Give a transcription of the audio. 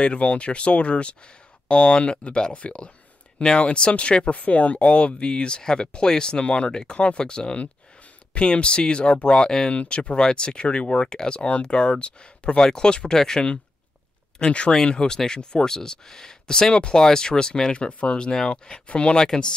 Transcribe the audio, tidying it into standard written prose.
Volunteer soldiers on the battlefield. Now, in some shape or form, all of these have a place in the modern-day conflict zone. PMCs are brought in to provide security work as armed guards, provide close protection, and train host nation forces. The same applies to risk management firms now. From what I can